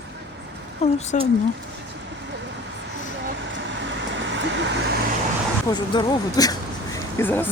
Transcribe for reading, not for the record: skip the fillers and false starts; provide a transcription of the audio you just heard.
Але все одно. Хожу дорогу тут і зараз.